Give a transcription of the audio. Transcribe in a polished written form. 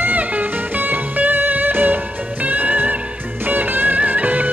(no speech)